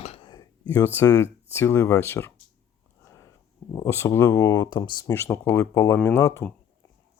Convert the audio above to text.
І оце цілий вечір. Особливо там смішно, коли по ламінату.